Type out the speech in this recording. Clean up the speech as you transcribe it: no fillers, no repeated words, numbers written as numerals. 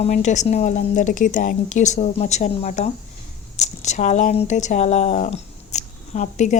Comment చేసిన వాళ్ళందరికీ thank you so much అనమాట. చాలా అంటే చాలా హ్యాపీగా.